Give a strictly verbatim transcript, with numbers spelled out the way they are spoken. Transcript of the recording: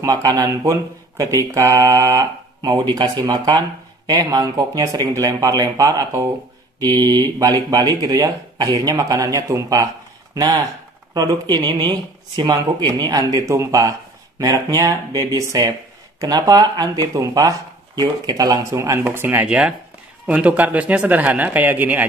Makanan pun ketika mau dikasih makan, eh mangkoknya sering dilempar-lempar atau dibalik-balik gitu ya, akhirnya makanannya tumpah. Nah, produk ini nih, si mangkuk ini anti tumpah. Mereknya Baby Chef. Kenapa anti tumpah? Yuk kita langsung unboxing aja. Untuk kardusnya sederhana kayak gini aja.